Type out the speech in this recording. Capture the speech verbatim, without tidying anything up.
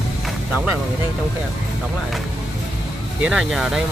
Đóng lại mọi người thấy trong khe đóng lại này. Tiến hành ở đây.